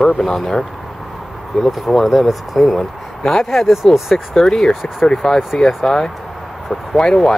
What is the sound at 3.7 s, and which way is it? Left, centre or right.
Speech, centre.